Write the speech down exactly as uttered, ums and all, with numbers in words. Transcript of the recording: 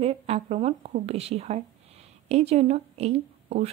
আক্রমণ খুব বেশি হয়। এই জন্য এই ঔষধ।